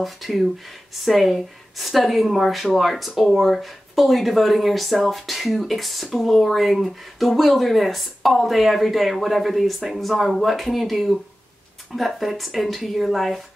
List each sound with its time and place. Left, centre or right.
0.0 s speech: centre